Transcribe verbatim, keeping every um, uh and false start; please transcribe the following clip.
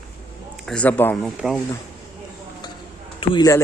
Забавно, правда? Туйля.